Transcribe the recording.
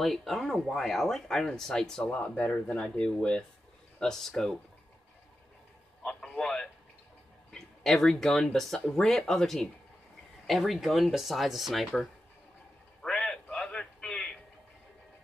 Like, I don't know why. I like iron sights a lot better than I do with a scope. On what? Every gun besides... Rip, other team. Every gun besides a sniper. Rip, other team.